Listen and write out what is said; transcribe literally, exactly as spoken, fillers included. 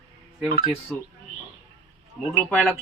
సేవ చేస్తూ మూడు రూపాయలకు.